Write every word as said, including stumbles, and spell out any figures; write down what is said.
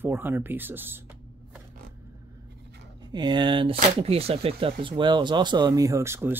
four hundred pieces. And the second piece I picked up as well is also a Miho exclusive.